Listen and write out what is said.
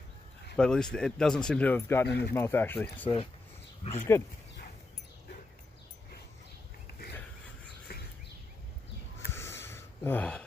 But at least it doesn't seem to have gotten in his mouth, actually, so, which is good.